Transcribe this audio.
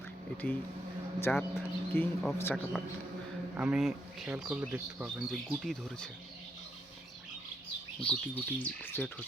এটি জাত king of চাকাপাত। আমি খেয়াল করলে দেখতে পাবেন যে গুটি ধরেছে, গুটি গুটি সেট হচ্ছে।